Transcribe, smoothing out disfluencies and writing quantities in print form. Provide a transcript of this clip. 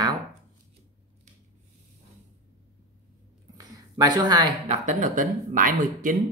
Bài số 2, đặc tính 79.